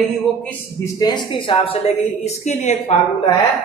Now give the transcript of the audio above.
वो किस डिस्टेंस के हिसाब से लगेगी, इसके लिए एक फार्मूला है।